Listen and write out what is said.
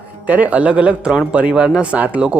ત્યારે અલગ અલગ ત્રણ પરિવારના 7 લોકો.